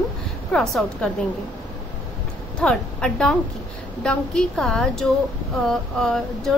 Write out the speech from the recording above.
Cross out कर देंगे। Third, अ donkey. Donkey का जो